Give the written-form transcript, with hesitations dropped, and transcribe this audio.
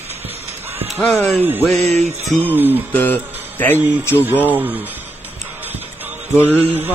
Highway to the Danger Zone.